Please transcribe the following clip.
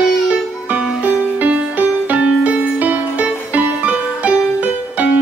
(no speech)